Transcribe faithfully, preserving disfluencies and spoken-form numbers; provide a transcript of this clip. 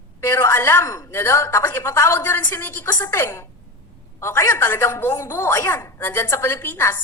Pero alam, no, tapos ipatawag niyo rin si Nikki Coseteng. O kayo, talagang buong buo. Ayan, nandyan sa Pilipinas.